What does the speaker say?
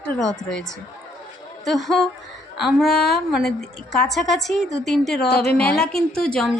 রথ রয়েছে। তো আমরা মানে কাছাকাছি দু তিনটে রথ, তবে মেলা কিন্তু।